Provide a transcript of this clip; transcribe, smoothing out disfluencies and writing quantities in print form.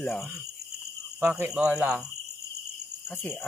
Bakit, Lola? Kasi.